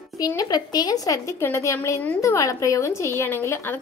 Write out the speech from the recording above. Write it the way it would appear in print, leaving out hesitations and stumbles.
പിന്നെ പ്രത്യേകം ശ്രദ്ധിക്കേണ്ടത്, നമ്മൾ എന്ത് വളപ്രയോഗം ചെയ്യുകയാണെങ്കിലും അത്